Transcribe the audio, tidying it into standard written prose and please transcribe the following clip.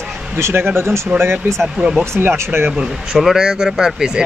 200 টাকা ডজন, 16 টাকা পিস, আর পুরো বক্স নিলে 800 টাকা পড়বে। 16 টাকা করে পার পিস।